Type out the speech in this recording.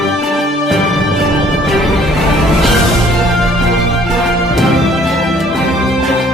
(no speech)